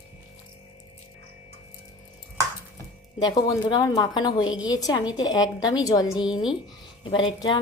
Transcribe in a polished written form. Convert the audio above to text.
দেখো বন্ধুরা, আমার মাখানো হয়ে গিয়েছে। আমি এতে একদমই জল দিইনি। এবার এটা